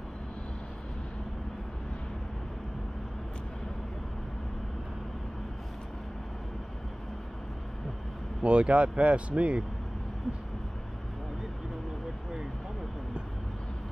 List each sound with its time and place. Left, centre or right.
8.4 s speech: right